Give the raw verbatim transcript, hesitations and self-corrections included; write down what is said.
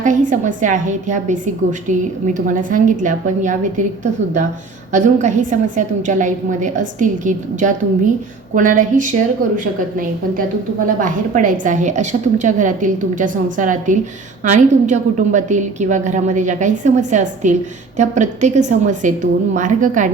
काही समस्या आहेत ह्या बेसिक गोष्टी मी तुम्हाला सांगितल्या, पण या व्यतिरिक्तसुद्धा अजून काही समस्या तुमच्या लाईफमध्ये असतील की ज्या तुम्ही कोणालाही शेअर करू शकत नाही, पण त्यातून तुम्हाला बाहेर पडायचं आहे. अशा तुमच्या घरातील, तुमच्या संसारातील आणि तुमच्या कुटुंबातील किंवा घरामध्ये ज्या काही समस्या असतील त्या प्रत्येक समस्येतून मार्ग काढ.